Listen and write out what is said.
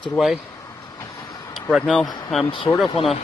Way. Right now I'm sort of on a